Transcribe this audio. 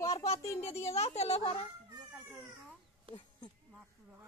পর পর তিনটে দিয়ে যাও তেলে পরে।